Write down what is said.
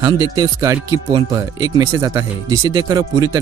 हम देखते हैं उस गार्ड की फोन पर एक मैसेज आता है जिसे देखकर वो पूरी तरह।